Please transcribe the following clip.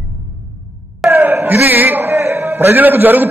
ఇది ప్రజలకు జరుగుతున్న.